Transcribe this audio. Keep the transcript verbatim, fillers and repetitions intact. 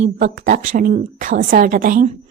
बघता क्षणी खावंसं वाटत आहे.